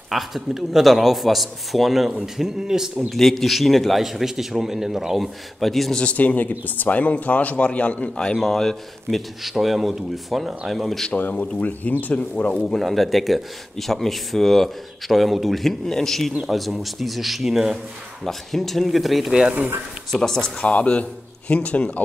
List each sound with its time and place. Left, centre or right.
0.1 s a man's voice: centre
3.1 s speech: centre
6.1 s speech: left
8.4 s speech: centre
11.1 s speech: left
12.6 s speech: centre
20.1 s speech: centre
20.6 s a man's voice: left